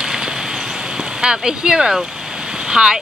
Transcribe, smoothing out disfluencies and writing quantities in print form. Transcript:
A hero. Hi.